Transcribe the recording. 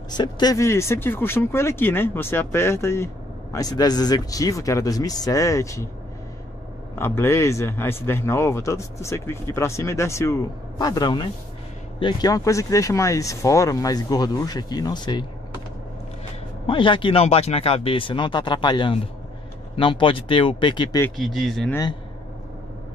Sempre tive costume com ele aqui, né? Você aperta e a S10 Executivo, que era 2007, a Blazer, a S10 nova, todos você clica aqui pra cima e desce o padrão, né? E aqui é uma coisa que deixa mais fora, mais gorducha aqui, não sei. Mas já que não bate na cabeça, não tá atrapalhando, não pode ter o PQP que dizem, né?